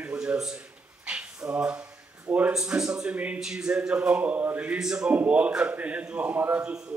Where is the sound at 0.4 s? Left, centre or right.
Centre.